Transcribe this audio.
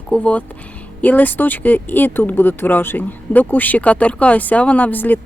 От. І листочки, і тут будуть вражені. До кущика торкаюся, а вона взлітає.